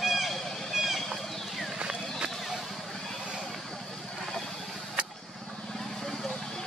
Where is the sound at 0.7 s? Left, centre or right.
Centre.